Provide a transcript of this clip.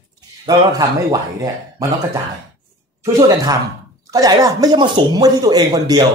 แล้วเราทำไม่ไหวเนี่ยมันต้องกระจาย ช่วยๆกันทำเข้าใจป่ะไม่ใช่มาสุมไว้ที่ตัวเองคนเดียว